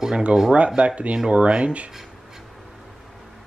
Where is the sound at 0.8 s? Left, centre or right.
Right.